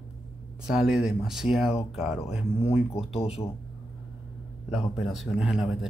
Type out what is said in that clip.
Sale demasiado caro, es muy costoso las operaciones en la veterinaria.